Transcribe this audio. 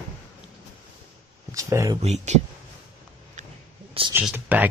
It's very weak. It's just a bag.